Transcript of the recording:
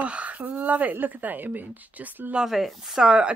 Oh, love it. Look at that image. Just love it. So I